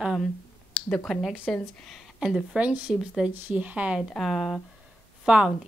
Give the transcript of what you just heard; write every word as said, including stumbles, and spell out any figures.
Um, the connections and the friendships that she had uh, found.